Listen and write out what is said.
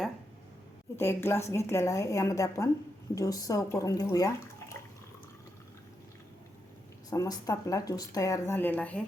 इथे एक ग्लास घेतलेला आहे, यामध्ये आपण ज्यूस सर्व करून घेऊया. मस्त आपला ज्यूस तयार झालेला आहे.